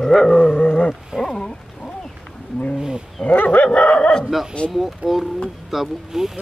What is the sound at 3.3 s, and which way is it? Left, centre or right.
Dog, left.